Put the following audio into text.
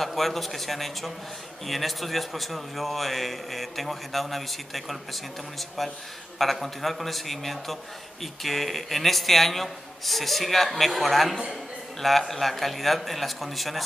Acuerdos que se han hecho y en estos días próximos yo tengo agendada una visita ahí con el presidente municipal para continuar con el seguimiento y que en este año se siga mejorando la calidad en las condiciones.